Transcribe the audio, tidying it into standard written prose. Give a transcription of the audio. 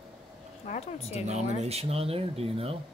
I don't see it nowhere. Denomination on there? Do you know?